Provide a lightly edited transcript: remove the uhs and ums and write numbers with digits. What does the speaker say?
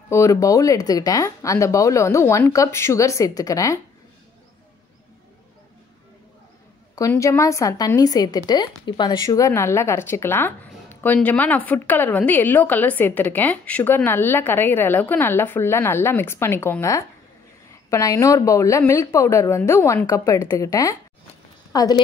ஒரு பவுல் எடுத்துக்கிட்டேன். அந்த பவுலில் வந்து 1 கப் சுகர் சேர்த்துக்கிறேன். கொஞ்சமாக தண்ணி சேர்த்துட்டு இப்போ அந்த சுகர் நல்லா கரைச்சிக்கலாம். கொஞ்சமாக நான் ஃபுட் கலர் வந்து எல்லோ கலர் சேர்த்துருக்கேன். சுகர் நல்லா கரையிற அளவுக்கு நல்லா ஃபுல்லாக நல்லா மிக்ஸ் பண்ணிக்கோங்க. இப்போ நான் இன்னொரு பவுலில் மில்க் பவுடர் வந்து 1 கப் எடுத்துக்கிட்டேன். அதில்.